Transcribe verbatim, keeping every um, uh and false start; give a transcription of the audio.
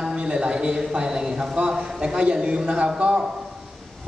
มีหลาย ๆ เอ เอฟ ไปอะไรเงี้ยครับก็แต่ก็อย่าลืมนะครับก็